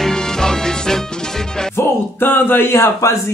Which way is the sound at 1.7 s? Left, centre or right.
Left.